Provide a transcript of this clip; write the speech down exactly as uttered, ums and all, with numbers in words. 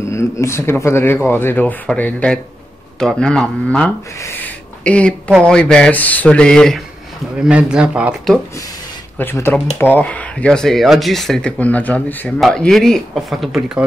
So che devo fare delle cose, devo fare il letto a mia mamma e poi verso le nove e mezza parto. Poi ci metterò un po', vediamo se oggi sarete con una giornata insieme. Ma ieri ho fatto un po' di cose.